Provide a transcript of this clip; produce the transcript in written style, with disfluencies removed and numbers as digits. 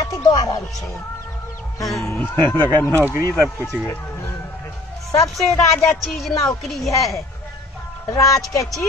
द्वारन से। हाँ। तो नौकरी सब कुछ हुए। सबसे राजा चीज नौकरी है, राज के चीज।